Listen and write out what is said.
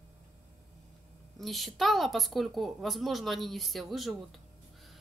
Не считала, поскольку, возможно, они не все выживут.